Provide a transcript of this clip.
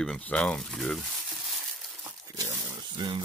Even sounds good. Okay, I'm going to send.